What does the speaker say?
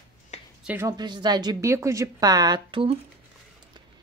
Vocês vão precisar de bico de pato.